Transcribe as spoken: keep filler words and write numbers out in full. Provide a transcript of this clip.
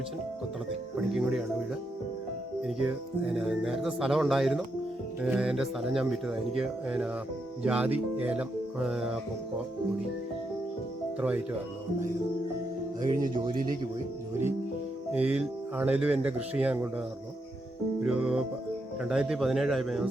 കൊത്തളത്തിൽ പണിക്കും കൂടിയാണ് വീട്. എനിക്ക് പിന്നെ നേരത്തെ സ്ഥലം ഉണ്ടായിരുന്നു. ഏഹ് എന്റെ സ്ഥലം ഞാൻ വിറ്റതാണ്. എനിക്ക് പിന്നെ ജാതി, ഏലം, ഏഹ് കൊക്കോ, കൊടി ഇത്ര ഐറ്റമായിരുന്നു ഉണ്ടായിരുന്നത്. അത് കഴിഞ്ഞ് ജോലിയിലേക്ക് പോയി. ജോലിയിൽ ആണേലും എന്റെ കൃഷി ഞാൻ കൊണ്ട് നടന്നു. ഒരു പ- രണ്ടായിരത്തി പതിനേഴായപ്പോൾ ഞാൻ.